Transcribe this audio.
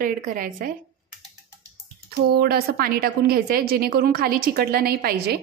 Spread करायचं आहे. थोडंसं पाणी टाकून घ्यायचं आहे जेणेकरून खाली चिकटलं नाही पाहिजे.